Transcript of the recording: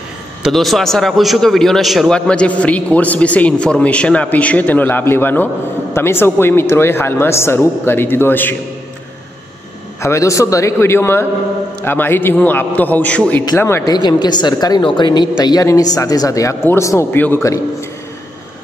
તો દોસ્તો, આશા રાખું છું કે વિડીયોના શરૂઆતમાં જે ફ્રી કોર્સ વિશે ઇન્ફોર્મેશન આપી છે તેનો લાભ લેવાનો તમે સૌ કોઈ મિત્રોએ હાલમાં શરૂ કરી દીધો હશે. હવે દોસ્તો, દરેક વિડીયોમાં આ માહિતી હું આપતો હોઉં છું એટલા માટે કેમ કે સરકારી નોકરીની તૈયારીની સાથે સાથે આ કોર્સનો ઉપયોગ કરી.